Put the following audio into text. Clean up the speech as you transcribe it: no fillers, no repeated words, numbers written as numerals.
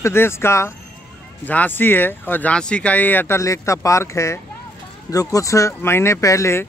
प्रदेश का झांसी है और झांसी का ये अटल एकता पार्क है जो कुछ महीने पहले।